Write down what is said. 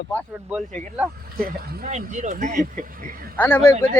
Password બોલશે કેટલા? 909. આને ભાઈ બધે.